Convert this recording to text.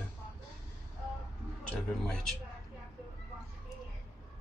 Ce avem aici.